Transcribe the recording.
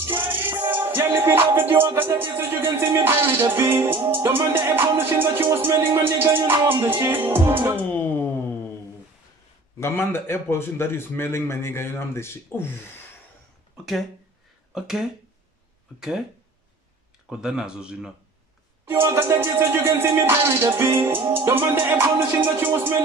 Dearly beloved, you are got the so you can see me bury the beat. Don't mind the air pollution that you were smelling, my nigga, you know I'm the shit. Ooh. Nga maanḓa air pollution that you smelling, my nigga, you know I'm the shit. Ooh. Okay. Okay. Okay. Khou ḓa nazwo zwino. You are got the so you can see me bury the beat. Don't mind the air pollution that you were smelling.